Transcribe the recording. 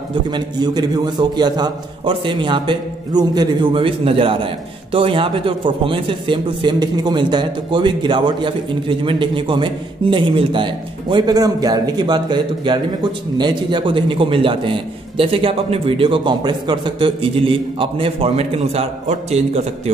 जो कि मैंने EU के रिव्यू में शो किया था और सेम यहाँ पे रूम के रिव्यू में भी नजर आ रहा है। तो यहाँ पे जो परफॉर्मेंस है same to same देखने को मिलता है, तो कोई भी गिरावट या फिर इंक्रीजमेंट देखने को हमें नहीं मिलता है। वहीं पे अगर हम गैलरी की बात करें तो गैलरी में कुछ नई चीज़ें आपको देखने को मिल जाते हैं, जैसे कि आप अपने वीडियो को कॉम्प्रेस कर सकते हो ईजिली अपने फॉर्मेट के अनुसार और चेंज कर सकते हो।